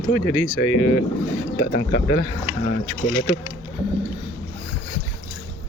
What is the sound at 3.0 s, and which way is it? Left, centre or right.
Speech, left.